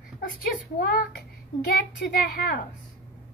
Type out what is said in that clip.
Let's just walk and get to the house.